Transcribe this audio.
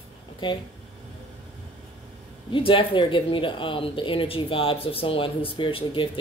Okay? You definitely are giving me the energy vibes of someone who's spiritually gifted.